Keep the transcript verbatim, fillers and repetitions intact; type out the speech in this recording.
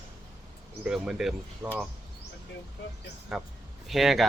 เหมือนเดิมเหมือนเดิมรอ ครับแห่กะ